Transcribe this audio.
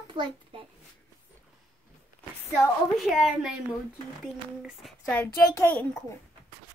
Like this. So over here are my emoji things. So I have JK and cool.